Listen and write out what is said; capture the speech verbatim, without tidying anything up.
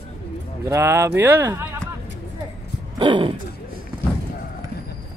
Grabe yun.